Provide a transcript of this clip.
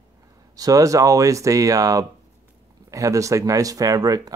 So as always, they have this like nice fabric.